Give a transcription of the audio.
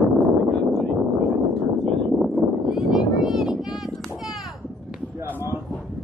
Win every inning, guys. Let's go. Good job, Mom.